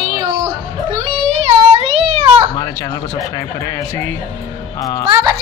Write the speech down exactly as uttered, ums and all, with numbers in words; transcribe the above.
हमारे चैनल को सब्सक्राइब करें। ऐसे ही आ,